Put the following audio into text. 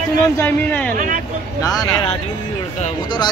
શું નામ જમીન? ના ના, હું તો.